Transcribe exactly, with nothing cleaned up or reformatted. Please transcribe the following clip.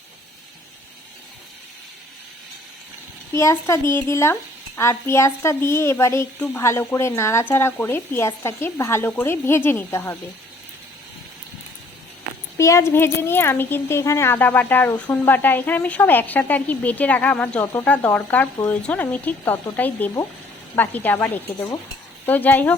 পেঁয়াজটা দিয়ে দিলাম। আর পেঁয়াজটা দিয়ে এবারে একটু ভালো করে নাড়াচাড়া করে পেঁয়াজটাকে ভালো করে ভেজে নিতে হবে। পেঁয়াজ ভেজে নিয়ে আমি কিন্তু এখানে আদা বাটা, রসুন বাটা, এখানে আমি সব একসাথে আর কি বেটে রাখা, আমার যতটা দরকার প্রয়োজন আমি ঠিক ততটাই দেব, বাকিটা আবার রেখে দেবো। তো যাই হোক।